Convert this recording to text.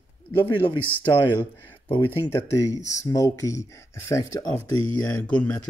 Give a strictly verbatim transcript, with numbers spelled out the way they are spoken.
Lovely, lovely style, but we think that the smoky effect of the uh, gunmetal.